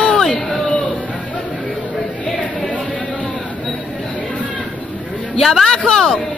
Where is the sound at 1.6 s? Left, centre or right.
Centre.